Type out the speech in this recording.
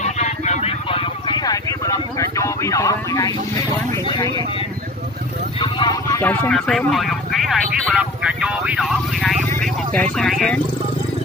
Người ta bán đủ thứ. Chợ sáng sớm. Chợ sáng sớm.